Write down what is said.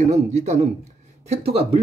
일단은 태토가 물.